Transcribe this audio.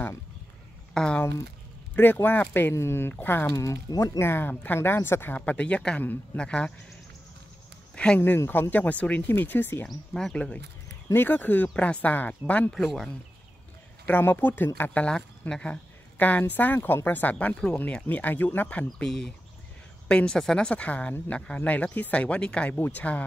เรียกว่าเป็นความงดงามทางด้านสถาปัตยกรรมนะคะ แห่งหนึ่งของจังหวัดสุรินทร์ที่มีชื่อเสียงมากเลย นี่ก็คือปราสาทบ้านพลวง เรามาพูดถึงอัตลักษณ์นะคะ การสร้างของปราสาทบ้านพลวงเนี่ยมีอายุนับพันปี เป็นศาสนสถานนะคะในลัทธิไสยวนิกายบูชา